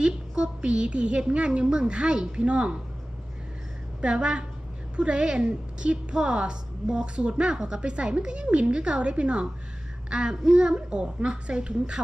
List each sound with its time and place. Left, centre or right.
0.0 s a sound: centre
0.6 s a woman's voice: right
4.0 s a woman's voice: right